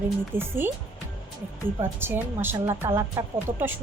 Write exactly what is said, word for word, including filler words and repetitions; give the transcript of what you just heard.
নিতেছি। দেখতেই পাচ্ছেন মাশাআল্লাহ কালারটা কতটা।